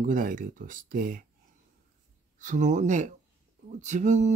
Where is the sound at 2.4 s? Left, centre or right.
Right.